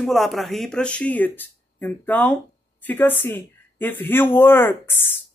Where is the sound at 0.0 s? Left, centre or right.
Centre.